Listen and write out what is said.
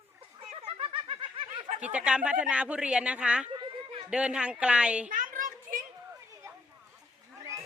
กิจกรรมพัฒนาผู้เรียนนะคะ เดินทางไกล น้ำรกทิ้ง